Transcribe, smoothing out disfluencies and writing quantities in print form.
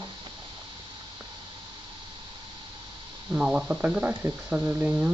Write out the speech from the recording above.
Мало фотографий, к сожалению.